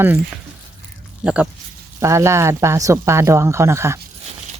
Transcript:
แล้วก็ปลาลาดปลาสดปลาดองเขานะคะ